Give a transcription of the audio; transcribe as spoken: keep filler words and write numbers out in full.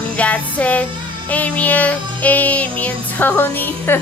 That said, Amy and Amy and Tony.